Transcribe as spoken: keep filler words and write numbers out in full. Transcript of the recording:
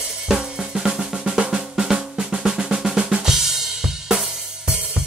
(no speech)